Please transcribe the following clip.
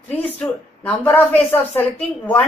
Number of ways of selecting one.